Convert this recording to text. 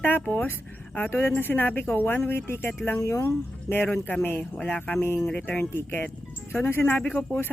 Tapos, tulad na sinabi ko, one-way ticket lang yung meron kami. Wala kaming return ticket. So, nung sinabi ko po sa